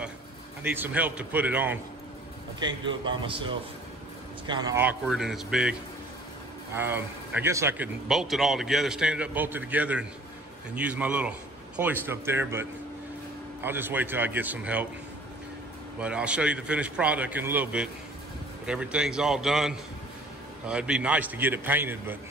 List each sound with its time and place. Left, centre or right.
0.7 s speech: centre
2.6 s a man's voice: centre
16.0 s speech: centre